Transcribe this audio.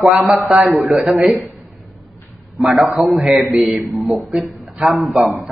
Qua mắt tai mũi lưỡi thân ý, mà nó không hề bị một cái tham vọng.